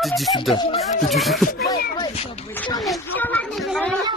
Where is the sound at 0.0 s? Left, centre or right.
Centre.